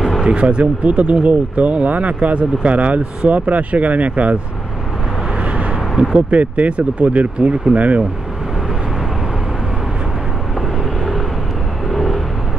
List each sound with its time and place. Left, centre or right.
0.3 s speech: right
6.1 s speech: right
11.9 s vehicle: centre